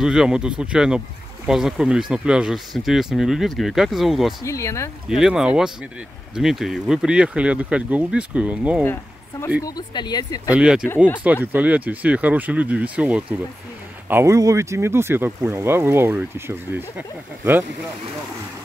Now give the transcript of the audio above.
Друзья, мы тут случайно познакомились на пляже с интересными людьми такими. Как зовут вас? Елена. Елена, а вас? Дмитрий. Дмитрий, вы приехали отдыхать в Голубицкую, но... Да. Самарская область, Тольятти. Тольятти. О, кстати, Тольятти, все хорошие люди, веселые оттуда. Спасибо. А вы ловите медуз, я так понял, да? Вылавливаете сейчас здесь, да?